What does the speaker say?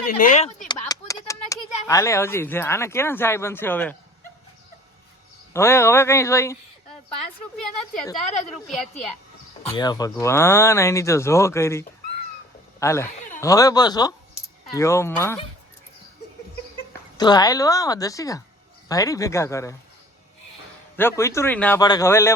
લે. બાપુજી તમને ખીજા. હાલે હજી આને કેના જાય બનશે હવે? હવે હવે કઈ જોઈ. 5 રૂપિયા નથી થયા, 4 જ રૂપિયા થયા. હે ભગવાન, એની તો જો કરી. હાલે હવે બસ હો. યો માં તો હાલ હો, આમાં દર્શિકા ભાઈરી ભેગા કરે. જો કુતરું ના પાડે કે હવે લે.